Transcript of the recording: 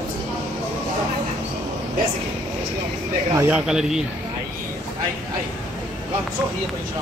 Desce aqui. Aí a galerinha. Aí. Sorria pra gente.